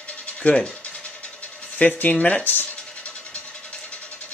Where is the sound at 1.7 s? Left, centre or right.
Left.